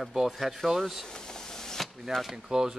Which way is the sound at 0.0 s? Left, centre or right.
Centre.